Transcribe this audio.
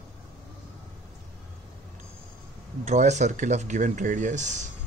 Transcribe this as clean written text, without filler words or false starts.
Draw a circle of given radius.